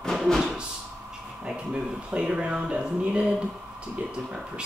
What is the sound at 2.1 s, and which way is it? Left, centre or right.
Speech, centre.